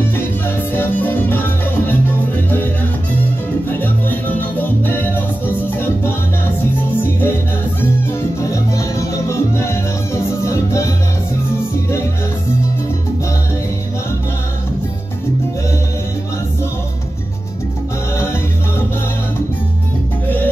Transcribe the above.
Se ha formado la corredera. Allá fueron los bomberos con sus campanas y sus sirenas. Allá fueron los bomberos con sus campanas y sus sirenas. Ay, mamá, ¿qué pasó? Ay, mamá, ¿qué